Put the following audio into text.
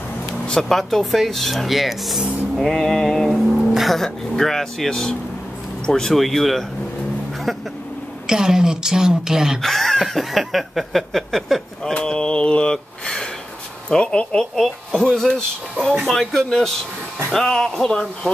Zapato face? Yes. Gracias por su ayuda. Cara de chancla. Oh, look. Oh, oh, oh, oh. Who is this? Oh, my goodness. Oh, hold on.